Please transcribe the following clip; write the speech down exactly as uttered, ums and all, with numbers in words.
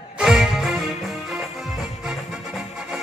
(no speech)